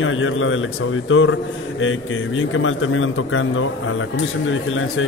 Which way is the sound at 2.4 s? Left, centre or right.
Left.